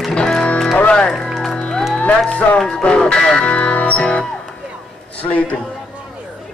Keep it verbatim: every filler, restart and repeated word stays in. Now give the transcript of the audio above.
All right, next song's about uh, sleeping.